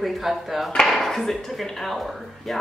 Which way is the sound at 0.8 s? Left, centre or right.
Centre.